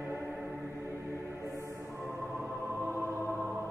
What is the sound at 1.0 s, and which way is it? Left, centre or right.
Music, right.